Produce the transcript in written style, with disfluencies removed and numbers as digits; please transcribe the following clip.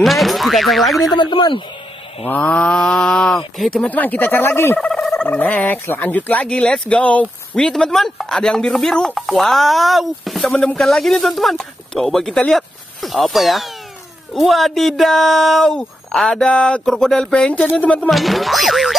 Next, kita cari lagi nih teman-teman. Wow. Oke teman-teman, kita cari lagi. Next, lanjut lagi, let's go. Wih teman-teman, ada yang biru-biru. Wow, kita menemukan lagi nih teman-teman. Coba kita lihat. Apa ya? Wadidaw, ada krokodil pencet nih teman-teman.